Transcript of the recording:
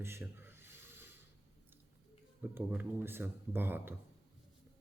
Ще. Але повернулися багато.